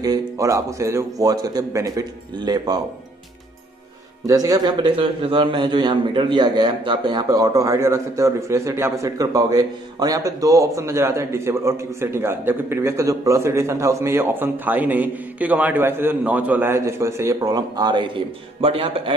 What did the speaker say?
और आप उसे जो वॉच करके बेनिफिट ले पाओ। जैसे कि आप यहाँ पे देख सकते हैं में जो यहाँ मीटर दिया गया है, तो आप यहाँ पे ऑटो हाइड रख सकते हो और रिफ्रेश रेट यहाँ पे सेट कर पाओगे। और यहाँ पे दो ऑप्शन नजर आते हैं, डिसेबल और क्विक सेटिंग का, जबकि प्रीवियस का जो प्लस एडिशन था उसमें ये ऑप्शन था ही नहीं, क्योंकि हमारा डिवाइस जो नॉच वाला है जिसकी वजह से ये प्रॉब्लम आ रही थी। बट यहाँ पे।